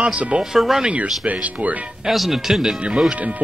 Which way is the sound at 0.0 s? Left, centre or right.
Right.